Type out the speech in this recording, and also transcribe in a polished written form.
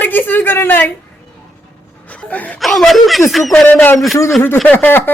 কিছুই করে নাই। আমারও কিছু করে না, আমি শুধু শুধু।